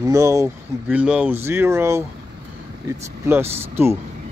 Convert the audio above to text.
No below zero, it's +2.